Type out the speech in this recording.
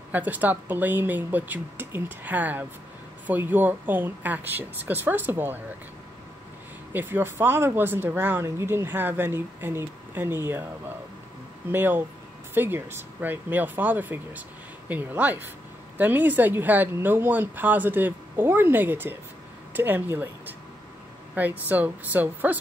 You have to stop blaming what you didn't have for your own actions. Because first of all, Eric, if your father wasn't around and you didn't have any male figures, right, male father figures in your life, that means that you had no one positive or negative to emulate, right? So first